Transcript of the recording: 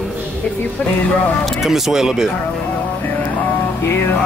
If you put Come this way a little bit.